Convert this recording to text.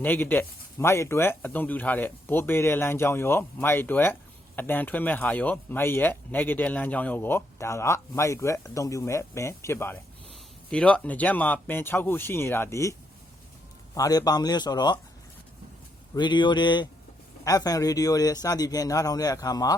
Negative မိုက်အတွက်အသုံးပြုထားတဲ့ဗို့ပေးတဲ့လမ်းကြောင်းရောမိုက်အတွက်အသံထွက်မဲ့ဟာရောမိုက်ရဲ့ negative လမ်းကြောင်းရောကိုဒါကမိုက်အတွက်အသုံးပြုမဲ့ပင်ဖြစ်ပါတယ်ဒီတော့နားကြပ်မှာပင်6ခုရှိနေတာဒီဘာတွေပါမလဲဆိုတော့ radio တွေ FM radio တွေစသည်ဖြင့်နားထောင်တဲ့အခါမှာ။